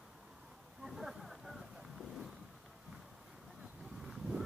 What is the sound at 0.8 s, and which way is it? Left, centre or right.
Boat, centre.